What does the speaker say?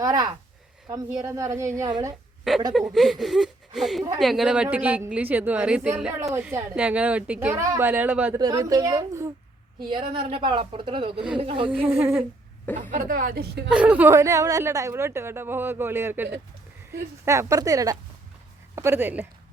Dora come here എന്ന് പറഞ്ഞു കഴിഞ്ഞാൽ അവള് ഇവിടെ പോകും. ഞങ്ങളെ പട്ടിക്ക് ഇംഗ്ലീഷ് ഒന്നും അറിയത്തില്ല. അനുസരണമുള്ള കൊച്ചാണ്. ഞങ്ങളെ പട്ടിക്ക് മലയാളം മാത്രമേ അറിയത്തുള്ളൂ. ഹിയർ എന്ന് പറഞ്ഞപ്പോ അവൾ അപ്പുറത്തോടെ നോക്കുന്നുണ്ട്. നോക്കി അപ്പുറത്തെ വാതിൽ. മോനെ, അവിടെ അല്ലടാ, ഇവിടോട്ട് വേണ്ട. മോഹ കോളി കേൾക്കട്ടെ. അപ്പുറത്തേലടാ, അപ്പുറത്തേല്ലേ.